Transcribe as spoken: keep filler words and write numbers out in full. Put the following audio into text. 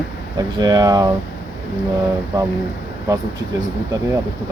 Takže já vám, vás určitě zvu tady, abych to.